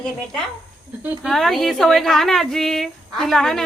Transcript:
बेटा. हा, ही सवय घाण आहे आजी, ही लहान आहे.